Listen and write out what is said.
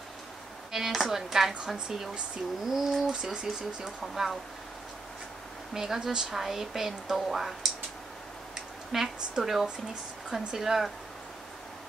ในส่วนการ conceal สิวสิวสิวสิวสิวของเรา เมย์ก็จะใช้เป็นตัว MAC Studio Finish Concealer.